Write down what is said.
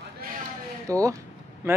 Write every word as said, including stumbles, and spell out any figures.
तो।